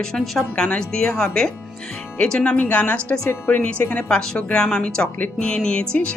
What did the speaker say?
সব গানাশ দিয়ে হবে। এই জন্য আমি গানাশটা সেট করে নিয়েছি। এখানে 500 গ্রাম আমি চকলেট নিয়ে নিয়েছি।